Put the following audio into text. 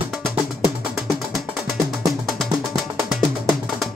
(no speech)